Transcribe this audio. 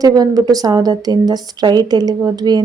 ಬಂದ್ಬಿಟ್ಟು ಸವದತ್ತಿಯಿಂದ ಸ್ಟ್ರೈಟ್ ಎಲ್ಲಿಗೆ ಹೋದ್ವಿ.